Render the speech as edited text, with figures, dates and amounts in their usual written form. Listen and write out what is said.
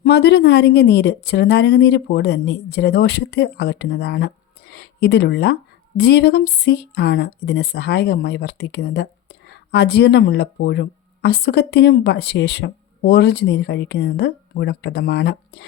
മധുര നാരങ്ങ നീര് ചെറുനാരങ്ങ നീര് പോലെ തന്നെ ജലദോഷത്തെ അകറ്റുന്നതാണ്. ഇതിലുള്ള ജീവകം സി ആണ് ഇതിന് സഹായകമായി വർത്തിക്കുന്നത്. അജീർണമുള്ളപ്പോഴും അസുഖത്തിനും ശേഷം ഓറഞ്ച് നീര് കഴിക്കുന്നത് ഗുണപ്രദമാണ്.